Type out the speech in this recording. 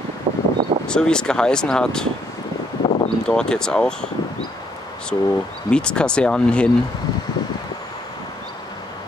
So wie es geheißen hat, kommen dort jetzt auch so Mietskasernen hin.